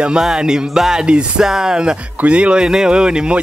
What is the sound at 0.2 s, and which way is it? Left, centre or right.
A man's voice, centre.